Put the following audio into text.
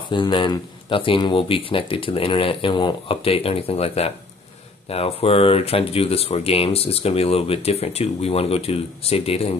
And then nothing will be connected to the internet and won't update or anything like that. Now, if we're trying to do this for games, it's going to be a little bit different too. We want to go to save data and